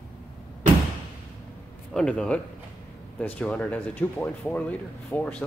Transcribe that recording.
Under the hood, this 200 has a 2.4 liter 4-cylinder.